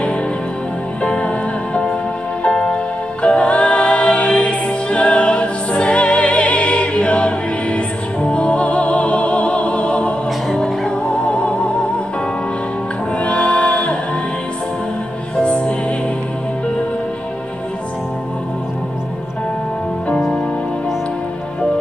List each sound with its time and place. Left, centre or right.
1.0 s music: left
10.5 s music: centre
11.1 s music: left
13.2 s music: left
15.3 s music: left